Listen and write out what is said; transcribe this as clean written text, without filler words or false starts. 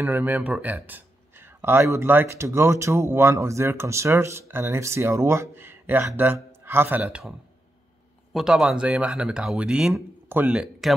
Remember it. I would like to go to one of their concerts. أنا نفسي أروح إحدى حفلاتهم. وطبعا زي ما إحنا متعودين كل كام.